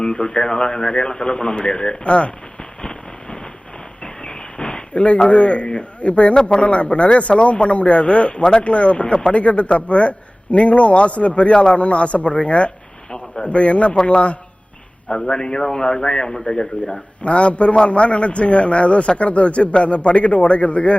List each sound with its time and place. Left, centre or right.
0.0 s speech: left
2.6 s vehicle: left
4.0 s a sound: left
5.3 s a man's voice: left
13.1 s a sound: left
13.4 s a man's voice: left
15.1 s speech: left
16.8 s a man's voice: left